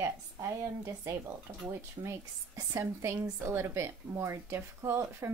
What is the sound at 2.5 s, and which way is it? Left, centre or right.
Speech, right.